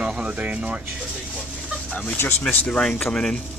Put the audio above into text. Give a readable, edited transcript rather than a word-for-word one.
Our holiday in Norwich, and we just missed the rain coming in.